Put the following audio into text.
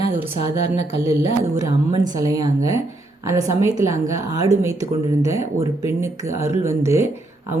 அது ஒரு சாதாரண கல் இல்லை, அது ஒரு அம்மன் சிலையாங்க. அந்த சமயத்தில் அங்கே ஆடு மேய்த்து கொண்டிருந்த ஒரு பெண்ணுக்கு அருள் வந்து அவங்க.